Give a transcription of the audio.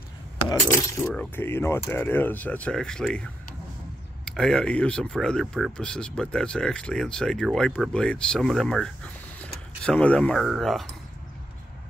Those two are okay. You know what that is? That's actually, I use them for other purposes, but that's actually inside your wiper blades. Some of them are.